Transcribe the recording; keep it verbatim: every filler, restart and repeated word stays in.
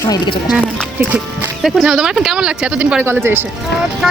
এদিকে চলে। হ্যাঁ হ্যাঁ ঠিক ঠিক। দেখুন, তোমার এখন কেমন লাগছে এতদিন পরে কলেজে এসে?